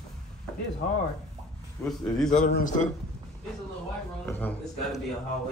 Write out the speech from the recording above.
This hard. Are these other rooms too? This a little white room. Uh-huh. It's gotta be a hallway.